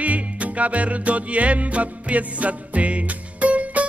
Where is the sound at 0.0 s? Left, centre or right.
Right.